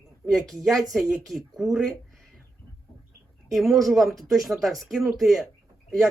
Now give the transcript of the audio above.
Які яйця, які кури. І можу вам точно так скинути, як.